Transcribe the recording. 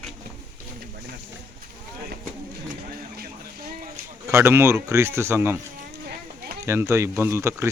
కడుమూరు క్రీస్తు సంఘం ఎంతో ఇబ్బందులతో.